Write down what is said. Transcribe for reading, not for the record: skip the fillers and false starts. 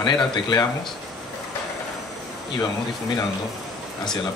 Manera tecleamos y vamos difuminando hacia la